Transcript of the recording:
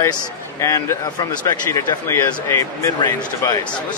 And from the spec sheet, it definitely is a mid-range device. Let's